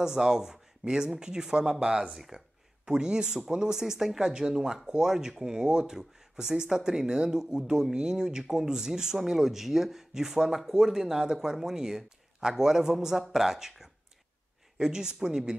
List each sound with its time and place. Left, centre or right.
0.0 s speech: centre